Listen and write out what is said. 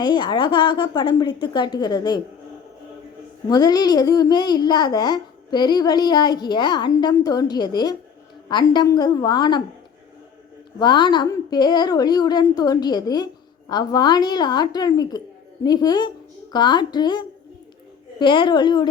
அழகாக படம் பிடித்து காட்டுகிறது. முதலில் எதுவுமே இல்லாத பெருவெளியாகிய அண்டம் தோன்றியது. அண்டம்ங்கிறது வானம். வானம் பேரொளியுடன் தோன்றியது. அவ்வானில் ஆற்றல் மிகு காற்று பேரொளியுடன்.